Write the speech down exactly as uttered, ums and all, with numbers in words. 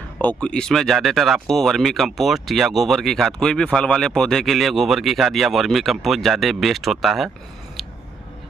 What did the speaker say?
और इसमें ज़्यादातर आपको वर्मी कंपोस्ट या गोबर की खाद, कोई भी फल वाले पौधे के लिए गोबर की खाद या वर्मी कंपोस्ट ज़्यादा बेस्ट होता है।